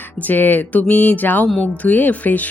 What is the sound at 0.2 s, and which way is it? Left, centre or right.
Speech, left.